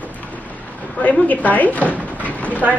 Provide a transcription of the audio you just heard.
O, imong gitay? Gitay.